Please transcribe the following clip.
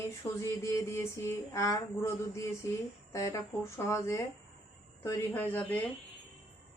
সুজি দিয়ে দিয়েছি আর গুঁড়ো দুধ দিয়েছি, তাই এটা খুব সহজে তৈরি হয়ে যাবে।